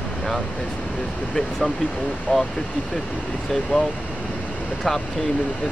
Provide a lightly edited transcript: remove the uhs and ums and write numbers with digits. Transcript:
Now, it's the bit, some people are 50-50. They say, well, the cop came and